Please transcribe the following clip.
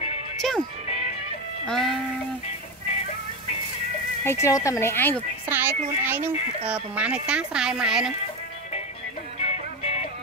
ចឹងអឺហើយជ្រោតែម្នាក់ឯងស្រែខ្លួនឯងហ្នឹងប្រហែលហិកតាស្រែម៉ែហ្នឹង?